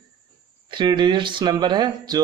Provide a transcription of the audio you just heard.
3 digits number है जो।